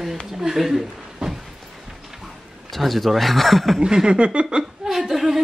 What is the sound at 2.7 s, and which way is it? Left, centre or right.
Speech, centre.